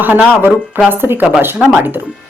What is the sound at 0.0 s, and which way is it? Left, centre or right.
A woman's voice, right.